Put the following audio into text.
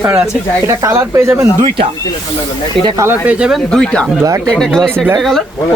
আছে। এটা কালার পেয়ে যাবেন দুইটা, এটা কালার পেয়ে যাবেন দুইটা, Black, এটা একটা কালার, এটা একটা glossy black. Colour.